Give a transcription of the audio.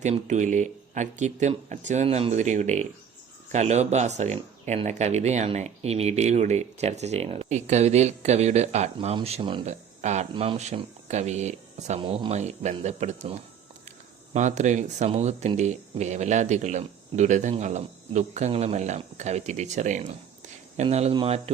2-ലെ അക്കിത്തം അച്യുതൻ നമ്പൂതിരിയുടെ കലോപാസകൻ എന്ന കവിതയാണ് ഈ വീഡിയോയിലൂടെ ചർച്ച ചെയ്യുന്നത്. ഈ കവിതയിൽ കവിയുടെ ആത്മാംശമുണ്ട്. ആത്മാംശം കവിയെ സമൂഹവുമായി ബന്ധപ്പെടുത്തുന്നു. മാത്രയിൽ സമൂഹത്തിന്റെ വേവലാതികളും ദുരിതങ്ങളും ദുഃഖങ്ങളുമെല്ലാം കവി തിരിച്ചറിയുന്നു. എന്നാൽ അത്.